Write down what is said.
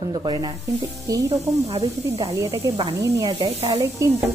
করে না, কিন্তু এই রকমভাবে যদি ডালিয়াটাকে বানিয়ে নেওয়া যায় তাহলে কিন্তু।